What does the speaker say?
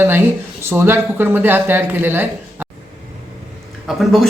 नाही, सोलार कुकरमध्ये हा तयार केलेला आहे. आपण बघू.